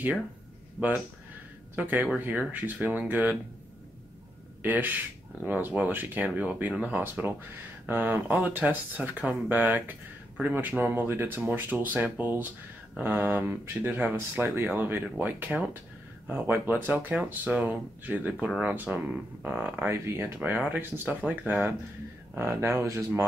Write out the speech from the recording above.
Here, but it's okay, we're here. She's feeling good-ish, as well as she can be while being in the hospital. All the tests have come back pretty much normal. They did some more stool samples. She did have a slightly elevated white count, white blood cell count, so they put her on some IV antibiotics and stuff like that. Now it's just